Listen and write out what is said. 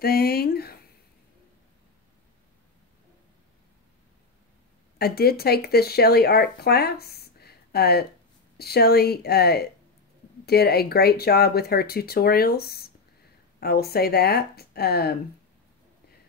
Thing. I did take the Shellee art class. Shelly did a great job with her tutorials. I will say that.